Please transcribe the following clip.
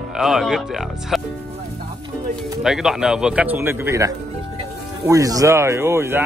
Rồi, đấy cái đoạn vừa cắt xuống đây quý vị này. Ui giời ôi ra.